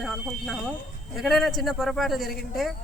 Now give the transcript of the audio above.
అనుకుంటున్నాము. ఎక్కడైనా చిన్న పొరపాటు జరిగింటే.